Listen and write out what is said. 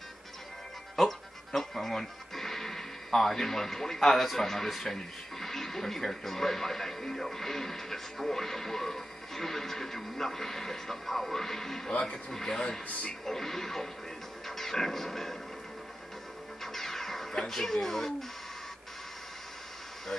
Oh, nope, wrong one. Ah, I didn't want to. Ah, that's fine. I'll just change her character later. By Magneto aimed to destroy the world. Humans could do nothing against the power of the evil. Well, I get some guns. The only hope is X-Men. Guns will do it.